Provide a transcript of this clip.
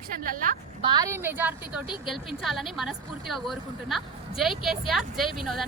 ఎలక్షన్లల్లా భారీ మెజార్టీ తోటి గెలిపించాలని మనస్ఫూర్తిగా కోరుకుంటున్నా. జై కేసీఆర్, జై వినోద్.